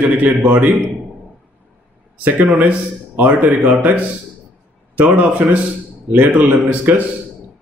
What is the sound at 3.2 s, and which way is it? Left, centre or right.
Speech, right.